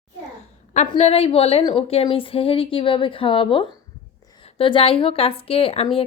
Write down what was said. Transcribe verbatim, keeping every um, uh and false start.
আপনারাই বলেন ওকে আমি সেহেরি কীভাবে খাওয়াবো। তো যাই হোক, আজকে আমি।